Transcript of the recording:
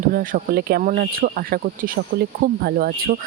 বন্ধুরা, সকলে কেমন আছো? আশা করছি সকলে খুব ভালো আছো।